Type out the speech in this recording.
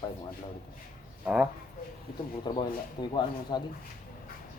Pa yung adlaw dito. Ha? Ito mo trabaho nila. Tuwing ko ano mga saging.